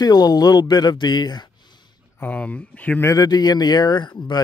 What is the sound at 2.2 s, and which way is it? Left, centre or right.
Speech, centre.